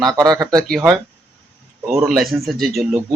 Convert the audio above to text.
না করার ক্ষেত্রে কি হয়, ওর লাইসেন্সের যে লোকগুলো।